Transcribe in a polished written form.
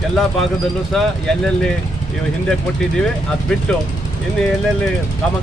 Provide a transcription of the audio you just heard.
ಎಲ್ಲ ಭಾಗದಲ್ಲೂ ಸಹ ಎಲ್ಲೆಲ್ಲಿ ಇವು ಹಿಂದೆ ಕೊಟ್ಟಿದ್ದೀವಿ, ಅದು ಬಿಟ್ಟು ಇನ್ನು ಎಲ್ಲೆಲ್ಲಿ.